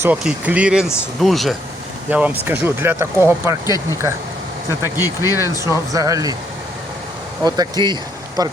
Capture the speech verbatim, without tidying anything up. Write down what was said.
Високий кліренс, дуже, я вам скажу, для такого паркетника це такий кліренс, що взагалі. Отакий.